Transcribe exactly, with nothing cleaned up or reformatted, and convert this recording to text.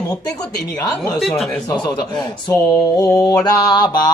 持ってくって意味があんのよ、それね。そうそうそう。そらば。